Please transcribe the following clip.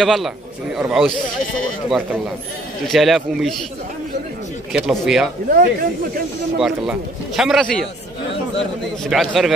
الله 64 تبارك الله 3200 كيطلب فيها تبارك الله. شحال من راسية؟ سبعة خرفان.